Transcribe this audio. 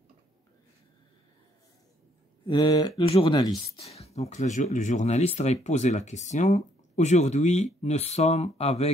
Le journaliste. Donc le journaliste va poser la question. Aujourd'hui, nous sommes avec.